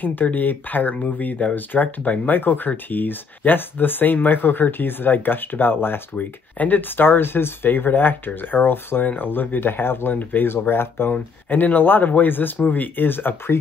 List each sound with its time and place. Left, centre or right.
0.0 s speech: left
6.1 s speech: left
11.1 s speech: left